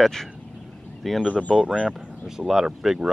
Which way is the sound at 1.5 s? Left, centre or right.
Right.